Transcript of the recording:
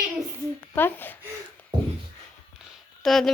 Bak. Daha.